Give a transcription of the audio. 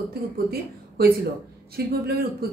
থেকে উৎপত্তি হয়েছিল। শিল্প বিপ্লবের উৎপত্তি।